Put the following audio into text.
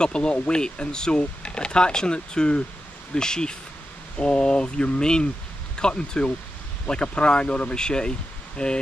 Up a lot of weight, and so attaching it to the sheath of your main cutting tool, like a parang or a machete,